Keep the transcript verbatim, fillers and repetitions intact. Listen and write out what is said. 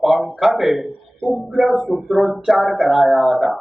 ખાતે ઉગ્ર સૂત્રોચ્ચાર કરાયા હતા.